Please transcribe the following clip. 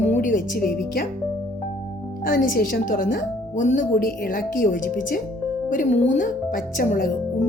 മൂടി വെച്ച് വേവിക്കാം. അതിനുശേഷം തുറന്ന് ഒന്നുകൂടി ഇളക്കി യോജിപ്പിച്ച് ഒരു 3 പച്ചമുളക്.